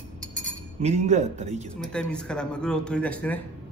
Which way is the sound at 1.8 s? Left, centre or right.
Centre.